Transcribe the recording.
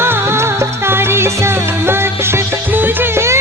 તારી સમક્ષ મુજ.